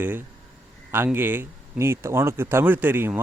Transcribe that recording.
அங்கே நீ உனக்கு தமிழ் தெரியுமா?